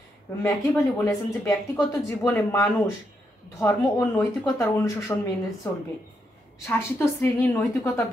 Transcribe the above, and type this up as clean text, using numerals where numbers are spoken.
Machiavelli বলেছেন যে ব্যক্তিগত জীবনে মানুষ ধর্ম ও নৈতিকতার অনুশাসন মেনে চলবে। শাসিত শ্রেণীর নৈতিকতা।